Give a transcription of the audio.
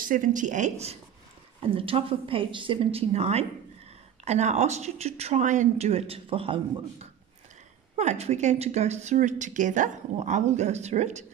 78 and the top of page 79, and I asked you to try and do it for homework. Right, we're going to go through it together, or I will go through it.